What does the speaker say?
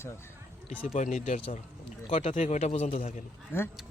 DC point নিদ্রারচর। কয়টা থেকে কয়টা পর্যন্ত থাকেন? হ্যাঁ।